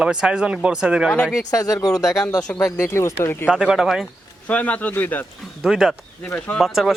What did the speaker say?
ভাই সাইজ অনেক বড় সাইজের গাড়ি ভাই। অনেক বিগ সাইজের গরু দেখান দর্শক ভাই, দেখলে বুঝতে পারবে কি। দাঁতে কয়টা ভাই? সবাই মাত্র দুই দাঁত। দুই দাঁত। জি ভাই, সবে। বাচ্চার বয়স?